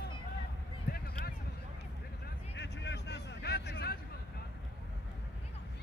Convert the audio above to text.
Neću još nazad. Kata, izađi malo, Kata.